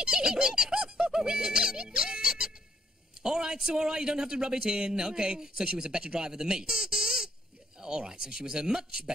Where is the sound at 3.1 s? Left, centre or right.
Right.